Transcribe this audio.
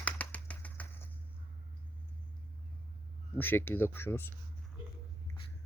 Bu şekilde kuşumuz.